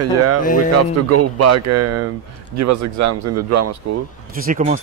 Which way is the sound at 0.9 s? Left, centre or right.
Right.